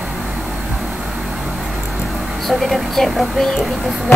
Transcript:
So kita check properly, kita sudah.